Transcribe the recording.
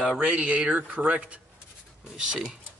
Radiator, correct. Let me see.